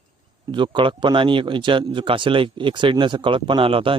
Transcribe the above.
जो कडकपणा आणि याच्या जो कासेला एक साईडनं असा कडकपणा आला होता.